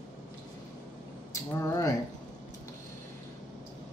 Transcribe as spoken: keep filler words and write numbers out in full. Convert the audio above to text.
All right.